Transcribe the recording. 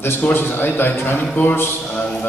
This course is an 8-day training course, and